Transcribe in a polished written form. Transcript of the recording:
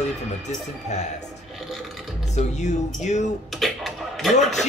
From a distant past. So you're